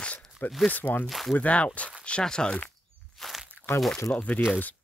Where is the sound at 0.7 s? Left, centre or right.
Left.